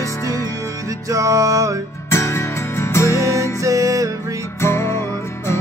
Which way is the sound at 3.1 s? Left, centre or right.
Right.